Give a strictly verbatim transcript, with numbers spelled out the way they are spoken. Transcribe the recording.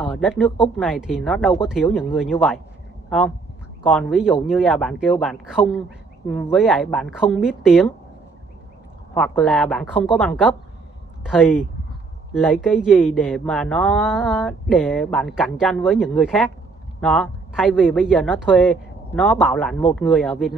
Ở đất nước Úc này thì nó đâu có thiếu những người như vậy, không? Còn ví dụ như là bạn kêu bạn không, với lại bạn không biết tiếng hoặc là bạn không có bằng cấp thì lấy cái gì để mà nó để bạn cạnh tranh với những người khác đó? Thay vì bây giờ nó thuê, nó bảo lãnh một người ở Việt.